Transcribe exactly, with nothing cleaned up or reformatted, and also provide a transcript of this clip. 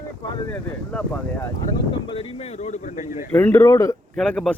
பாதை அது. ஃபுல்லாக பாதையா? அறுநூத்தம்பது அடியுமே ரோடு ஃப்ரண்டேஜ். ரெண்டு ரோடு, கிழக்கு பஸ்.